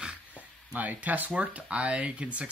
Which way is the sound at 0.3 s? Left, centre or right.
Right.